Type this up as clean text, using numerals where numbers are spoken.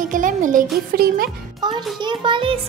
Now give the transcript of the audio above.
के लिए मिलेगी फ्री में। और ये वाली।